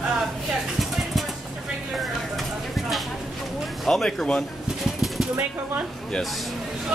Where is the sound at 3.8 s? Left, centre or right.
Centre.